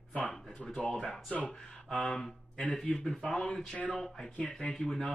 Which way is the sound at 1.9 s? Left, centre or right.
Centre.